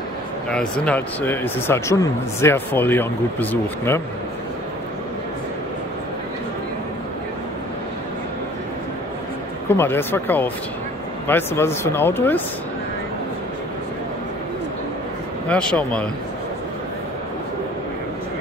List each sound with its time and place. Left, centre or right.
0.5 s speech: centre
9.8 s speech: centre
15.4 s speech: centre